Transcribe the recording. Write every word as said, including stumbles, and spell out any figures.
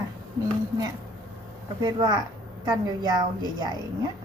มีเนี่ย ประเภทว่าก้านยาวๆ ใหญ่ๆอย่างเงี้ย